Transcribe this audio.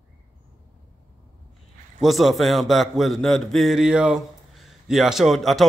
What's up, fam? Back with another video. Yeah, I told